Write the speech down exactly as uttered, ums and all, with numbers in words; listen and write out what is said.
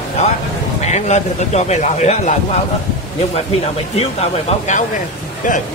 Đó, mẹ ăn lên thì tao cho mày lời đó, lời của tao đó. Nhưng mà khi nào mày chiếu tao mày báo cáo nghe.